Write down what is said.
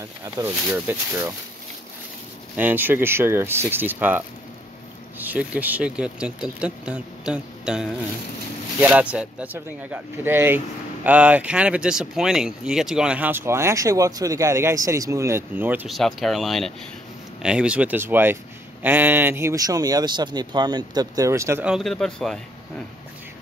I thought it was You're a Bitch Girl. And Sugar Sugar, 60s Pop. Sugar, sugar, dun, dun, dun, dun, dun, dun. Yeah, that's it. That's everything I got today. Kind of a disappointing. You get to go on a house call. I actually walked through the guy. The guy said he's moving to North or South Carolina. And he was with his wife. And he was showing me other stuff in the apartment. There was nothing. Oh, look at the butterfly. Huh.